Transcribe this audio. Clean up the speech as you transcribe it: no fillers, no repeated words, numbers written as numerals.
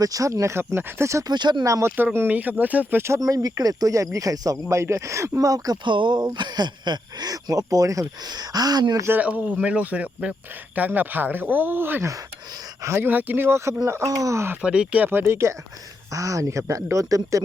ปลาช่อนนะครับนะถ้าชอบปลาช่อนนำมาตรงนี้ครับนะถ้าปลาช่อนไม่มีเกล็ดตัวใหญ่มีไข่สองใบด้วยเมากับผม หัวโปนี่ครับ นี่มันจะได้โอ้ไม่โลกสวยเนี่ยกลางหน้าผากนะครับโอ้ยนะ หาอยู่หากินนี่ว่าครับนะอ้อพอดีแกพอดีแก นี่ครับนะโดนเต็มเต็ม